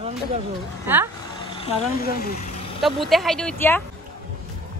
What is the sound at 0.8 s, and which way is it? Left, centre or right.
Speech, centre.